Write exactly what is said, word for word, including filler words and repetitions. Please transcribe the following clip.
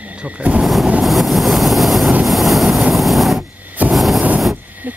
Top end.